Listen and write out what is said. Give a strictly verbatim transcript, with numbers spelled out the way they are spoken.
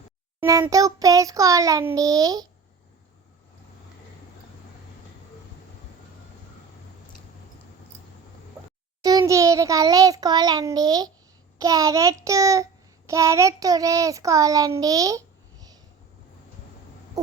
తగినంత ఉప్పు వేసుకోవాలండి. జీలకర్ర వేసుకోవాలండి. క్యారెట్ క్యారెట్ వేసుకోవాలండి.